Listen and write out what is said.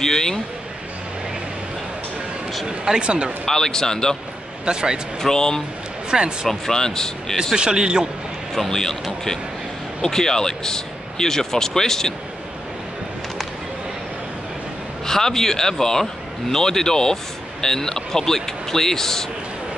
Interviewing Alexander. Alexander. That's right. From France. From France, yes. Especially Lyon. From Lyon, okay. Okay, Alex, here's your first question. Have you ever nodded off in a public place?